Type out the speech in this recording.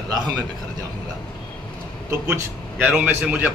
राह में बिखर जाऊंगा। तो कुछ गैरों में से मुझे।